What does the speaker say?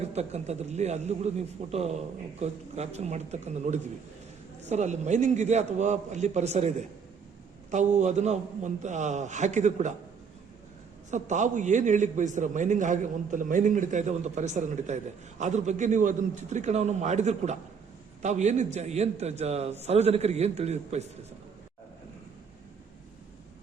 ಇರ್ತಕ್ಕಂಥದ್ರಲ್ಲಿ ಅಲ್ಲೂ ಕೂಡ ನೀವು ಫೋಟೋ ಕ್ಯಾಪ್ಚರ್ ಮಾಡಿರ್ತಕ್ಕಂಥ ನೋಡಿದ್ವಿ ಸರ್. ಅಲ್ಲಿ ಮೈನಿಂಗ್ ಇದೆ ಅಥವಾ ಅಲ್ಲಿ ಪರಿಸರ ಇದೆ, ತಾವು ಅದನ್ನ ಒಂದು ಹಾಕಿದ್ರು ಕೂಡ ಸರ್, ತಾವು ಏನು ಹೇಳಿಕ್ ಬಯಸ್ತಾರೆ? ಮೈನಿಂಗ್ ಹಾಗೆ ಒಂದಲ್ಲಿ ಮೈನಿಂಗ್ ನಡೀತಾ ಇದೆ, ಒಂದು ಪರಿಸರ ನಡೀತಾ ಇದೆ, ಅದ್ರ ಬಗ್ಗೆ ನೀವು ಅದನ್ನು ಚಿತ್ರೀಕರಣವನ್ನು ಮಾಡಿದ್ರು ಕೂಡ ತಾವು ಏನು ಸಾರ್ವಜನಿಕರಿಗೆ ಏನು ತಿಳಿಯಕ್ಕೆ ಬಯಸ್ತೀರಿ ಸರ್?